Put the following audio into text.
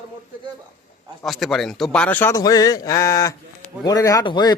আসতে পারেন। তো বারাসাত হয়ে গোড়েরহাট হয়ে।